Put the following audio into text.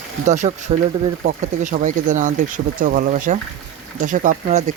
দর্শক, শৈল টিভির পক্ষ থেকে সবাইকে জানাই আন্তরিক শুভেচ্ছা ও ভালোবাসা। দর্শক, আপনারা।